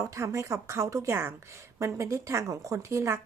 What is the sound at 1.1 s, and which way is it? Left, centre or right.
Speech, right.